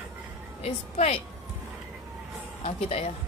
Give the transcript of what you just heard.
It's quite, okay, tak payah.